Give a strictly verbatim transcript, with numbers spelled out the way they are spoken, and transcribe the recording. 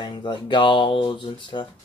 Things like gauze and stuff.